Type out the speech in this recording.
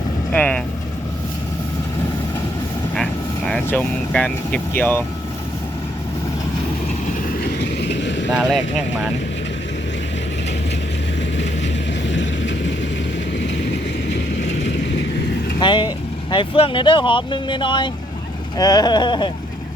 เออ อ่ะมาชมการเก็บเกี่ยว นาแรกแห้งหมัน ให้เฟื่องในเด้อหอบหนึ่งน้อยๆเออ